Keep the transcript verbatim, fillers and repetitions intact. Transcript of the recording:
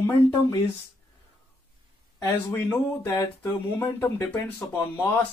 Momentum is, as we know that the momentum depends upon mass.